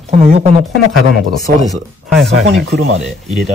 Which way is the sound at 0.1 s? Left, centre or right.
Right.